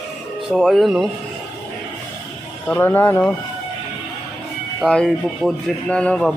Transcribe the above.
So ayun no. Tara na no. Tayo ipo-food trip na no.